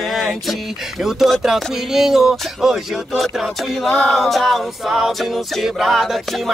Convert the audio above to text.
Eu tô tranquilinho, hoje eu tô tranquilão. Dá um salve nos quebrada que.